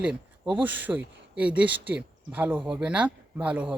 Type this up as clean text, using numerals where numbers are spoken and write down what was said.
অবশ্যই এই দেশটি ভালো হবে না, ভালো হবে।